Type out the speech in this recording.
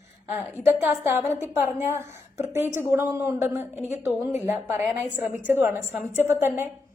ഇതൊക്കെ ആ സ്ഥാപനത്തിൽ പറഞ്ഞ പ്രത്യേകിച്ച് ഗുണമൊന്നും ഉണ്ടെന്ന് എനിക്ക് തോന്നുന്നില്ല. പറയാനായി ശ്രമിച്ചതുമാണ്. ശ്രമിച്ചപ്പോൾ തന്നെ.